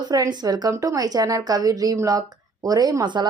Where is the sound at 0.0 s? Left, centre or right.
Centre.